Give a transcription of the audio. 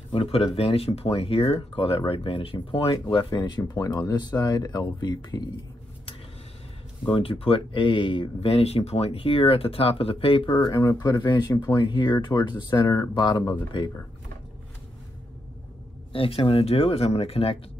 I'm going to put a vanishing point here, call that right vanishing point, left vanishing point on this side, LVP. I'm going to put a vanishing point here at the top of the paper. I'm going to put a vanishing point here towards the center bottom of the paper. Next thing I'm going to do is I'm going to connect